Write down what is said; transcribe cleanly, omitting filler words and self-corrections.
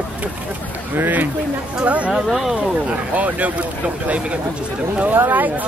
Hello. Hello. Oh no, we're not claiming it. We're just All right.